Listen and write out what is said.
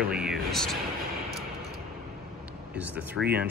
Used is the 3-inch.